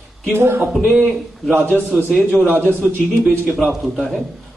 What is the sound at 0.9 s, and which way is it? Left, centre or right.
Speech, centre.